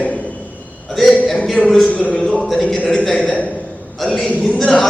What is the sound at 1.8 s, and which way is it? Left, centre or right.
Speech, left.